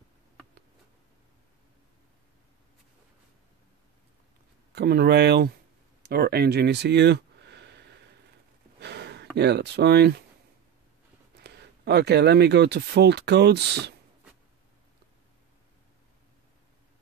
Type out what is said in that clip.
Common rail or engine ECU. Yeah, that's fine. Okay, let me go to fault codes.